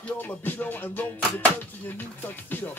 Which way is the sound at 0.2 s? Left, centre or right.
Left.